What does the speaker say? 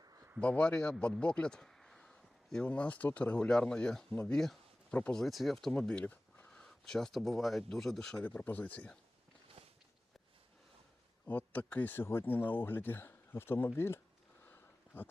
Баварія, Бад Боклет. І у нас тут регулярно є нові пропозиції автомобілів. Часто бувають дуже дешеві пропозиції. От такий сьогодні на огляді автомобіль.